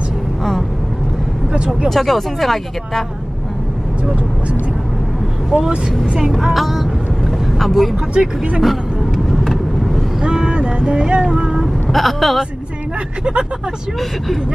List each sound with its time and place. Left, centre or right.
0.4 s vehicle: centre
1.9 s speech: centre
5.5 s speech: centre
6.5 s speech: centre
7.9 s speech: right
8.5 s vehicle: centre
10.2 s vehicle: right
11.9 s speech: centre
13.2 s speech: right